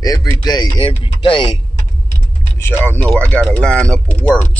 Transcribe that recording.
Every day, every day. As y'all know, I got a line up of work.